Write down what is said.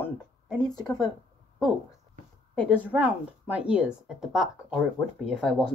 It needs to cover both. It is round my ears at the back, or it would be if I wasn't.